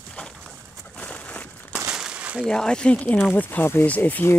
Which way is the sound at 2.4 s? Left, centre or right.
Centre.